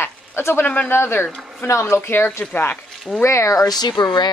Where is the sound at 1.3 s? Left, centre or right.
Centre.